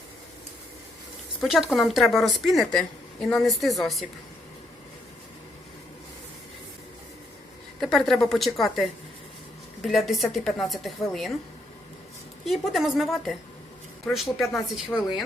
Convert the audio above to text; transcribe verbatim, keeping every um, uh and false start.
Спочатку нам треба розпінити і нанести засіб. Тепер треба почекати біля десяти-п'ятнадцяти хвилин і будемо змивати. Пройшло п'ятнадцять хвилин.